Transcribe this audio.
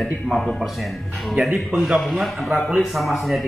50%. Jadi penggabungan antara kulit sama sintetik.